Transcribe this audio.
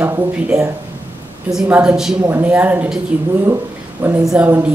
Kofi ɗaya, to zai magance ma wannan yaron da take goyo wannan zawon da.